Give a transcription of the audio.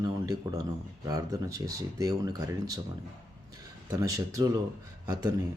ఉండి కూడాను ప్రార్థన చేసి దేవుని కరుణించమని, తన శత్రువులు అతన్ని.